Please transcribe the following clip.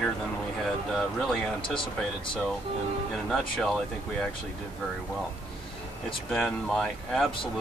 Than we had really anticipated. So in a nutshell, I think we actually did very well. It's been my absolute